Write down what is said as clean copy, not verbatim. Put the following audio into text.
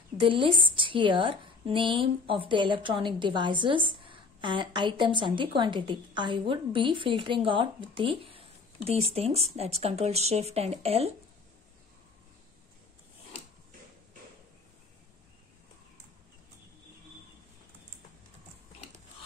The list here, name of the electronic devices and items and the quantity. I would be filtering out these things, that's Control Shift and L.